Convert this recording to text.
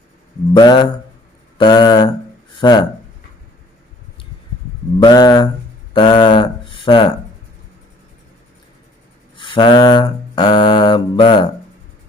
Ba, ta, tha. Ba, ta, tha. Tha, a, ba.